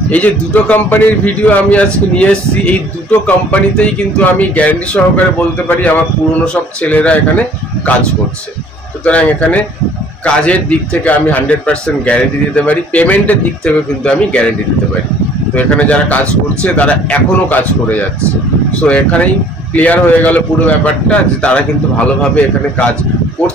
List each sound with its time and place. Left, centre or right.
0.1 s a man's voice: centre
15.5 s a man's voice: centre